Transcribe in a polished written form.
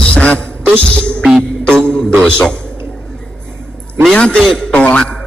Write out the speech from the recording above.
170. Niate tolak.